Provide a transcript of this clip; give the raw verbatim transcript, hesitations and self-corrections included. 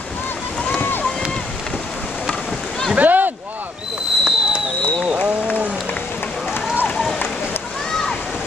Jen!